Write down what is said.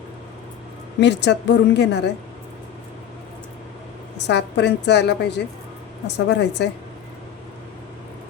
मिरच्यात भरून घेणार आहे. असं आतपर्यंत जायला पाहिजे असा भरायचा आहे.